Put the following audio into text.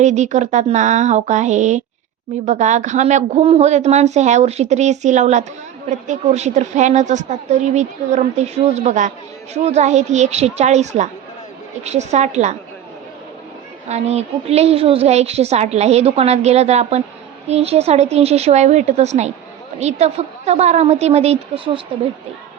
खरेदी करतात ना. हो का आहे मी बघा, घाम्या घुम होत माणसं. ह्या वर्षी तरी AC लावलात, प्रत्येक वर्षी तर फॅनच असतात, तरी बी इतकं गरम. ते शूज बघा, शूज आहेत ही 140ला, 160ला आणि कुठलेही शूज घ्या 160ला. हे दुकानात गेलं तर आपण 300 350 शिवाय भेटतच नाही, पण इथं फक्त बारामतीमध्ये इतकं स्वस्त भेटते.